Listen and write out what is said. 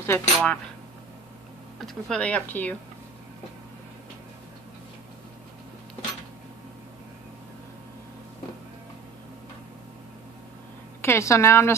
If you want. It's completely up to you. Okay, so now I'm just